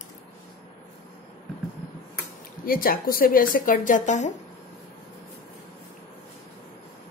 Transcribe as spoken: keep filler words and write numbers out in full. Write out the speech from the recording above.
ये चाकू से भी ऐसे कट जाता है।